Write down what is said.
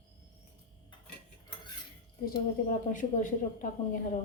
त्याच्यावरती पण आपण शुगर सिरप टाकून घेणार आहोत.